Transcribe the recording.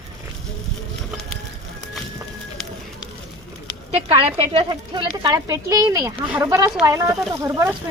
ते काळ्या पेटव्यासाठी ठेवले, ते काळ्या पेटलेही नाही. हा हरभराच व्हायला होता, तो हरभराच.